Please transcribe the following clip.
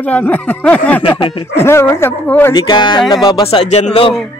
Kinausap ko. Hindi ka nababasa dyan, Lo.